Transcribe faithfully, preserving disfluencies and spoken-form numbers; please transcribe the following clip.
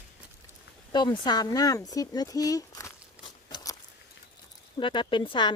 ต้มสามน้ำสิบนาที แล้วก็เป็นสาม